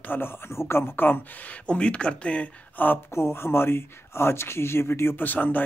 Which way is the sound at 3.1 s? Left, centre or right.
Left.